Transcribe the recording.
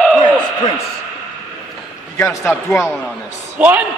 Prince, Prince, you got to stop dwelling on this. 1,